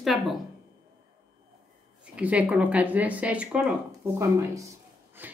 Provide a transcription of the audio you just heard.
Tá bom. Se quiser colocar 17, coloca um pouco a mais.